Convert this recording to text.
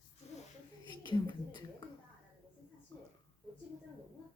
지금 어떤 선생의 메시지를 내야 된다라는 것은 사실 어찌 보자면 너무나.